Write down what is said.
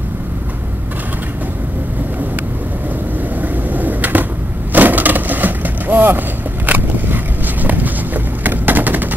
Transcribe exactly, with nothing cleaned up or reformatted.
Fuck.